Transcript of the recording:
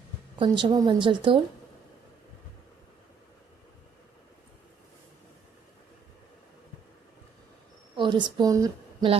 கொஞ்சமாக மஞ்சள் தூள், ஒரு ஸ்பூன் மிளகாய்.